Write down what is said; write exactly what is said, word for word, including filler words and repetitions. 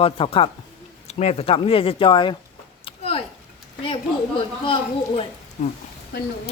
เท่าครับ แม่แต่กลับนี่จะจอย โอ้ยแม่ผู้อวดพ่อผู้อวด อืม คนหนู